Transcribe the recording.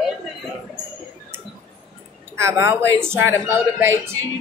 I've always tried to motivate you.